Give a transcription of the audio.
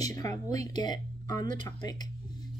Should probably get on the topic.